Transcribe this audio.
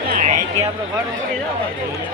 અહીંથી આપણે ભાડું મળી જવાનું.